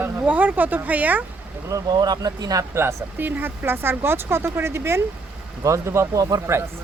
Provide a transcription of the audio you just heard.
বহর কত ভাইয়া? এগুলোর বহর আপনার 3 হাত প্লাস। 3 had plus. আর গজ কত করে দিবেন? গজ দেবো আপু অফার প্রাইস।